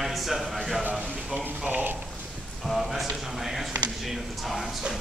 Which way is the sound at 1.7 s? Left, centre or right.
Right.